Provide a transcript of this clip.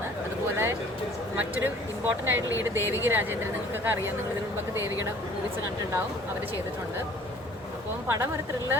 അതുപോലെ മറ്റൊരു ഇമ്പോർട്ടന്റ് ആയിട്ടുള്ള ലീഡ് ദേവിക രാജേന്ദ്രൻ, നിങ്ങൾക്കൊക്കെ അറിയാം, നിങ്ങൾ ഇതിനു മുമ്പൊക്കെ ദേവികയുടെ മൂവീസ് കണ്ടിട്ടുണ്ടാവും, അവർ ചെയ്തിട്ടുണ്ട്. അപ്പം പടം ഒരു ത്രില്ലർ.